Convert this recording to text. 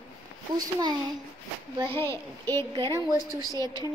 ऊष्मा है वह एक गर्म वस्तु से एक ठंडी।